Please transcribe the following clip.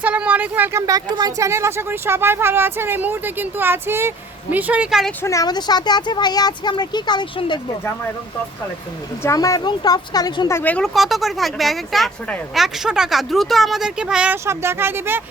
আসসালামু আলাইকুম, welcome back to my channel. আশা করি সবাই ভালো আছেন। এই মুহূর্তে কিন্তু আছি মিশরি কালেকশনে। আমাদের সাথে আছে ভাইয়া। আজকে আমরা কি কালেকশন দেখব? জামা এবং টপস কালেকশন। জামা এবং টপস কালেকশন থাকবে। এগুলো কত করে থাকবে এক একটা? 100 টাকা করে। 100 টাকা। দ্রুত আমাদেরকে ভাইয়া সব দেখায় দিবে।